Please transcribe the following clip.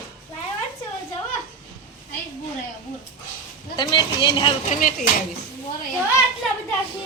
લાવ્યા છે જવા. ટમેટી એની હારું ટમેટી આવીશ. જો આટલા બધા છે.